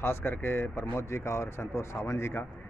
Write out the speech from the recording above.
खास करके प्रमोद जी का और संतोष सावंत जी का।